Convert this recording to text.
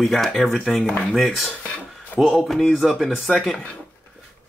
We got everything in the mix. We'll open these up in a second.